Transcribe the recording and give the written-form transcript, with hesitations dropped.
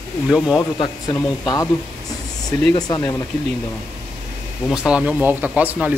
O meu móvel tá sendo montado. Se liga essa anêmona, que linda, mano. Vou mostrar lá meu móvel, tá quase finalizado.